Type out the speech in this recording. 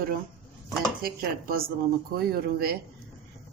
Ben tekrar bazlamamı koyuyorum ve